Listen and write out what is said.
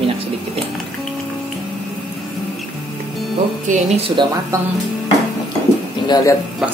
Minyak sedikit ya. Oke, ini sudah matang. Tinggal lihat.